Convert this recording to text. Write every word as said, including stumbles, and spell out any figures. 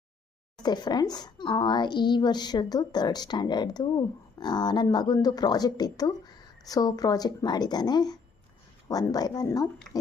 ನಮಸ್ತೆ ಫ್ರೆಂಡ್ಸ್, ಈ ವರ್ಷದ್ದು ತರ್ಡ್ ಸ್ಟ್ಯಾಂಡರ್ಡ್ದು ನನ್ನ ಮಗಂದು ಪ್ರಾಜೆಕ್ಟ್ ಇತ್ತು. ಸೊ ಪ್ರಾಜೆಕ್ಟ್ ಮಾಡಿದ್ದಾನೆ one by one.